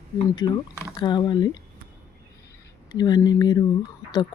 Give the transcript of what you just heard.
ఇంట్లో కావాలి. ఇవన్నీ మీరు తక్కువ.